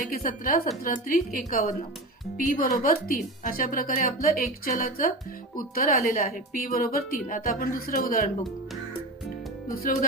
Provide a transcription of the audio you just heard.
एके 17, 17 त्रिक 51, पी बरोबर 3. अशा प्रकारे आपलं एक चलाचं उत्तर आलेलं आहे, पी बरोबर 3. आता आपण दुसरं उदाहरण बघू. दुसरं उदाहरण.